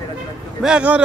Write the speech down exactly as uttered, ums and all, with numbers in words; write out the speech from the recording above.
میں آخر۔